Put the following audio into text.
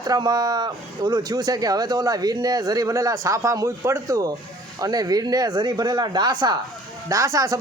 યાત્રામાં ઓલું થયું છે કે હવે તો ઓલા વીરને ઝરી ભરેલા સાફા મૂક પડતું અને વીરને ઝરી ભરેલા ડાસા ડાસા.